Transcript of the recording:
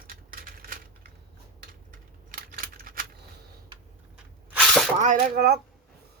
ไปแล้วก็ล็อก.